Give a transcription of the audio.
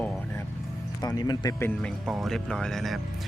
นะครับ ตอนนี้มันไปเป็นแมงปอเรียบร้อยแล้วนะครับ